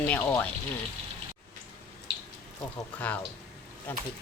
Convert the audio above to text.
แม่อ้อย ก็ขาวๆตำพริก